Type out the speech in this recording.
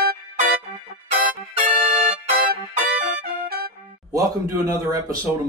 Welcome to another episode of